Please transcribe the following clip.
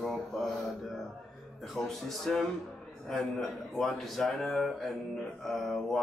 The whole system, and one designer and one.